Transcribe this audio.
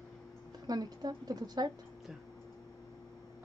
Tá conectado? Tá tudo certo? Tá.